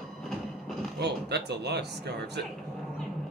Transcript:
Oh, that's a lot of scarves.